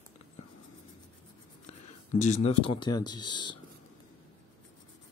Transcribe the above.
19 31 10.